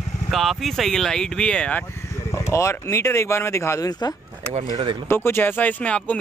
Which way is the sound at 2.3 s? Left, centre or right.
Left.